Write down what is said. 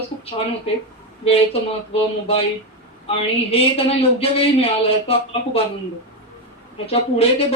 खूप छान होते. वेळेचं महत्व, मोबाईल आणि हे त्यांना योग्य वेळी मिळालं याचा मला खूप आनंद. त्याच्या पुढे ते.